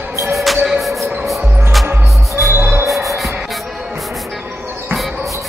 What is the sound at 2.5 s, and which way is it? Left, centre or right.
Music, right.